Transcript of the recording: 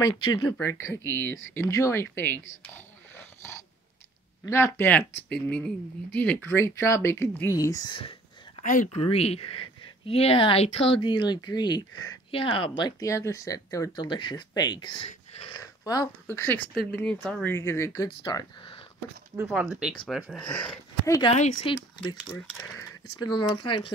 My gingerbread cookies. Enjoy, thanks. Not bad, Spin Minion. You did a great job making these. I agree. Yeah, I totally agree. Yeah, like the other set, they were delicious. Thanks. Well, looks like Spin Minion's already getting a good start. Let's move on to Big Smurf. Hey guys, hey Big Smurf. It's been a long time since